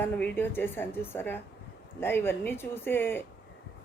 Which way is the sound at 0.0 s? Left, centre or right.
Centre.